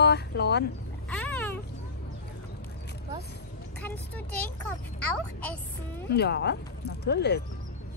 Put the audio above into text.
ร้อน Ah. Was? Kannst du den Kopf auch essen? Ja, natürlich.